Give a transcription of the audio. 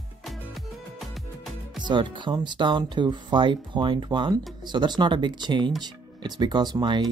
So it comes down to 5.1. So that's not a big change. It's because my